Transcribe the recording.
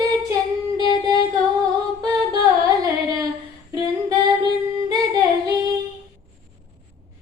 ಚಂದದ ಗೋಪ ಬಾಲರ ವೃಂದ ವೃಂದದಲ್ಲಿ.